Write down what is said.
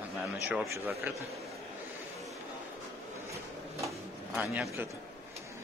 Наверное, еще вообще закрыто. А, не открыто.